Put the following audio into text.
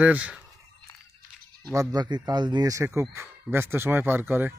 বাদ বাকি কাজ নিয়ে সে খুব ব্যস্ত সময় পার করে।